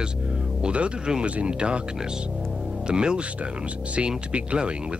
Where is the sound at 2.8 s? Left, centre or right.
Right.